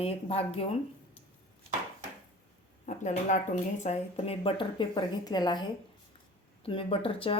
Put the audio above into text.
एक भाग घेऊन आपल्याला लाटून घ्यायचा आहे. तर मी बटर पेपर घेतलेला आहे. तुम्ही बटरच्या.